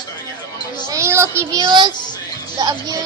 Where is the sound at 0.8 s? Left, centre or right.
Centre.